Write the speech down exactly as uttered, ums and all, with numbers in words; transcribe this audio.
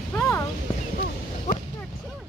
Wrong. What thirteen?